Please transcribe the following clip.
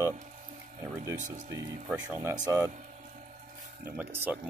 Up, and it reduces the pressure on that side, and it'll make it suck more.